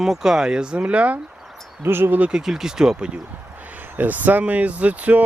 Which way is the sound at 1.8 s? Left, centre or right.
Right.